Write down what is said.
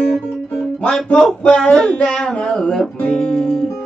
My poor down and left me.